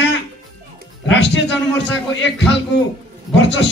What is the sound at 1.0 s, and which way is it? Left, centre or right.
Speech, left.